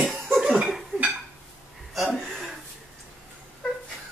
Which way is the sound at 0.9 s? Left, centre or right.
Right.